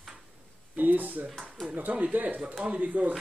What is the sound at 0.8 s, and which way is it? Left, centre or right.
A man's voice, right.